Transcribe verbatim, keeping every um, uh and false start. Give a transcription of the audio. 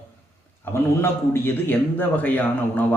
அவன் உண்ணக்கூடியது எந்த வகையான உணவாக.